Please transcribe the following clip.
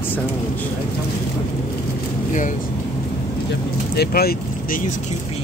Sandwich. Yes. They use Kewpie.